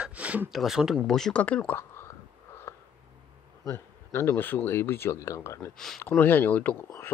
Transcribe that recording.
だからその時募集かけるか。ね。何でもすぐ AV わけいかんからね。この部屋に置いとく。